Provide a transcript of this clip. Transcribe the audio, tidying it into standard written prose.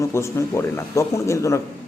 প্রশ্নই পড়ে না। তখন কিন্তু না।